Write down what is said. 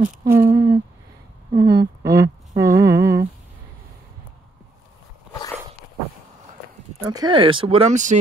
Okay, so what I'm seeing.